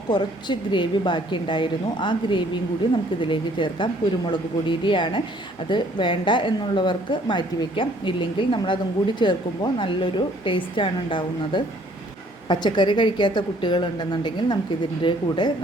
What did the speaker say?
കുറച്ച് ഗ്രേവി ബാക്കിയുണ്ടായിരുന്നു. ആ ഗ്രേവിയും കൂടി നമുക്കിതിലേക്ക് ചേർക്കാം. കുരുമുളക് പൊടിയാണ്, അത് വേണ്ട എന്നുള്ളവർക്ക് മാറ്റി വയ്ക്കാം. ഇല്ലെങ്കിൽ നമ്മളതും കൂടി ചേർക്കുമ്പോൾ നല്ലൊരു ടേസ്റ്റാണ് ഉണ്ടാവുന്നത്. പച്ചക്കറി കഴിക്കാത്ത കുട്ടികളുണ്ടെന്നുണ്ടെങ്കിൽ നമുക്കിതിന്റെ കൂടെ